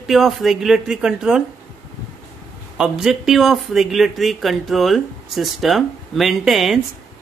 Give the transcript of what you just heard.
Of regulatory control. Objective of regulatory control system maintains.